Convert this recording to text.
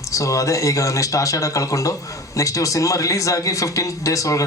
So ಅದೇ ಈಗ next ಆಷಾಢ ಕಳ್ಕೊಂಡು ನೆಕ್ಸ್ಟ್ ಇವ್ರ ಸಿನಿಮಾ ರಿಲೀಸ್ ಆಗಿ 15 ಡೇಸ್ ಒಳಗಡೆ.